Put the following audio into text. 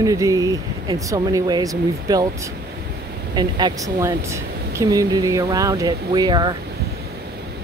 Community in so many ways, and we've built an excellent community around it where